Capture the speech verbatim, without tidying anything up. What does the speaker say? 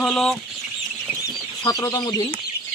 হলো সতেরোতম দিন।